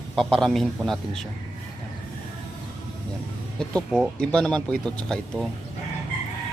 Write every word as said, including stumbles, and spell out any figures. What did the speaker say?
Paparamihin po natin siya. Yan. Ito po, iba naman po ito tsaka ito.